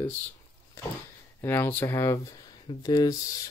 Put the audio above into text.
This. And I also have this.